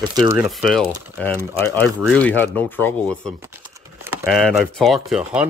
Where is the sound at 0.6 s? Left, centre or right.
Centre.